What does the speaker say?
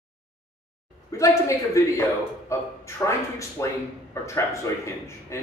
We'd like to make a video of trying to explain our trapezoid hinge. And